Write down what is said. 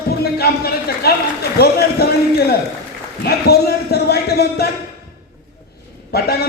पूर्ण काम करायचं काम आमच्या बोरनारे सरांनी केलं. मग बोरनारे सर वाईट म्हणतात पटांगण.